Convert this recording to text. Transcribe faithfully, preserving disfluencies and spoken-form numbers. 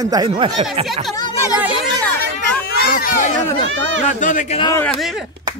noventa y nueve. Las dos se quedaron así.